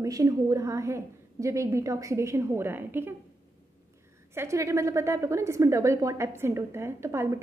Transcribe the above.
हो रहा है जब एक बीटा ऑक्सीडेशन हो रहा है, ठीक है। सैचुरेटेड मतलब पता है आप लोगों को ना, जिसमें double bond absent होता है, तो पाल्मिटिक।